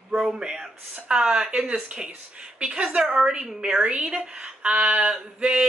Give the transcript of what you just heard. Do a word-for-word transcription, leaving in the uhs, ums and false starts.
Romance uh, in this case. Because they're already married, uh, they